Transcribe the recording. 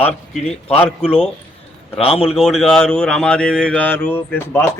పార్కులో రాములు గౌడ్ గారు, రమాదేవి గారు ప్లస్ భాస్కర్.